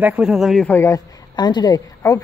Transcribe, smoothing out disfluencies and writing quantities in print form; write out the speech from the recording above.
Back with another video for you guys, and today I will